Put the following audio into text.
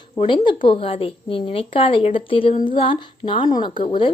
உடைந்து போகாதே. நீ நினைக்காத இடத்திலிருந்துதான் நான் உனக்கு உதவி.